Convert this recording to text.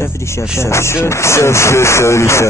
Chef, chef, chef, chef, chef.